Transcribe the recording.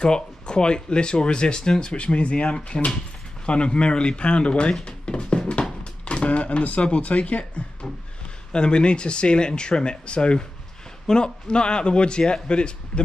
Got quite little resistance, which means the amp can kind of merrily pound away, and the sub will take it. And then we need to seal it and trim it. So we're not out of the woods yet, but it's the